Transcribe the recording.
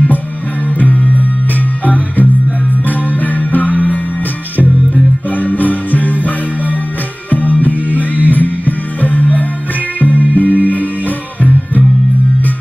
I guess that's more than I should have, but won't you wait for me? Please wait for me.